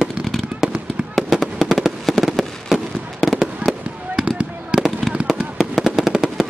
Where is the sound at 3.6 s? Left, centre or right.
Right.